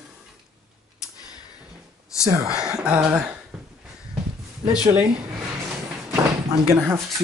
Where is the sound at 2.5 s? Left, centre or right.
Centre.